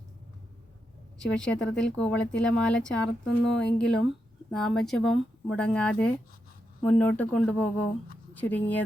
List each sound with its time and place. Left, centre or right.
1.2 s speech: centre